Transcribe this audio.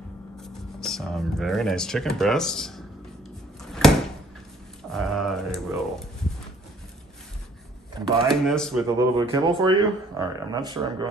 Some very nice chicken breast. I will combine this with a little bit of kibble for you. All right, I'm not sure I'm going.